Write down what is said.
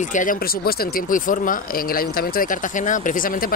Que haya un presupuesto en tiempo y forma en el Ayuntamiento de Cartagena, precisamente.